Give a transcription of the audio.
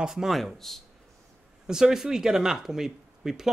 Miles. And so if we get a map and we plot